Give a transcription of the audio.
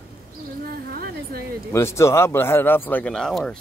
It's not hot. It's not gonna do. But it's still hot, but I had it out for like an hour.